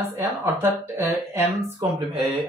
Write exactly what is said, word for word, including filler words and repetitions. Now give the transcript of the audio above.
N, অর্থাৎ N complement.